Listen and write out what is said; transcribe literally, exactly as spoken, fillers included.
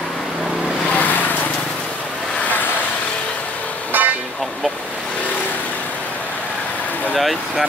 គ្រឿងហុងបុកមកហើយស្ងាត់។